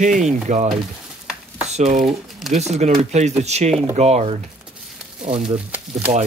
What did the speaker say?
Chainguide. So this is going to replace the chain guard on the bike.